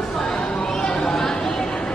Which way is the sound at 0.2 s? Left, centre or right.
Centre.